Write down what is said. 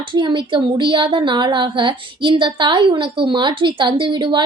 மாற்றியமைக்க முடியாத நாளாக இந்த தாய் உனக்கு மாற்றி தந்து விடுவாள்.